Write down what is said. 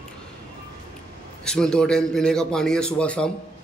इसमें 2 टाइम पीने का पानी है, सुबह शाम।